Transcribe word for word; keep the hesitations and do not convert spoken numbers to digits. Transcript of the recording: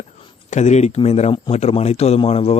கதிரடிக்கும் இயந்திரம் மற்றும் அனைத்து விதமான.